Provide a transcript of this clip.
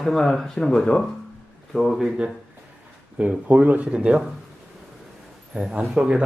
생활하시는 거죠. 저기 이제 그 보일러실인데요. 예, 안쪽에다.